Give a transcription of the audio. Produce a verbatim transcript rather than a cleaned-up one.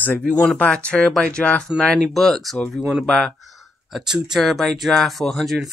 So if you want to buy a terabyte drive for ninety bucks, or if you want to buy a two terabyte drive for a hundred.